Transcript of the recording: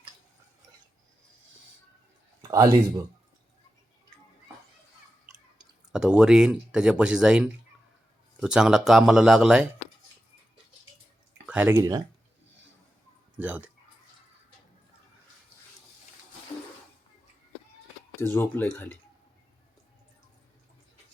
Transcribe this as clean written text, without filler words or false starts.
आलीच बघ. आता वर येईन, त्याच्यापाशी जाईन. तो चांगला कामाला लागलाय. खायला गेली ना, जाऊ दे. ते झोपलंय खाली.